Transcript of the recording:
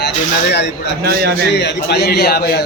అది ఉన్నది, అది ఇప్పుడు అది 1750.